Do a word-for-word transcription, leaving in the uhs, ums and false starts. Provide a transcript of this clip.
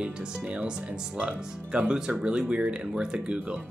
To snails and slugs. Gumboots are really weird and worth a Google.